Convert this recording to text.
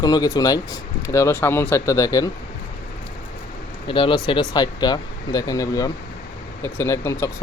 কোনো কিছু নাই। এটা হলো সামন সাইডটা দেখেন, এটা হলো সেটের সাইডটা দেখেন এভরিওয়ান, দেখছেন একদম চকচক।